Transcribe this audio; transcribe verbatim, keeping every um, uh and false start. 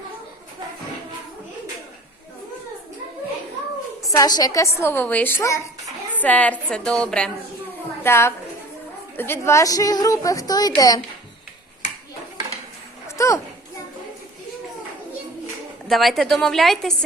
Саша, яке слово вийшло? Серце, добре. Так. Від вашої групи хто йде? Хто? Давайте домовляйтеся.